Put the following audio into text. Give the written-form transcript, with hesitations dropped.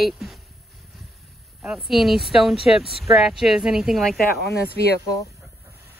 I don't see any stone chips, scratches, anything like that on this vehicle.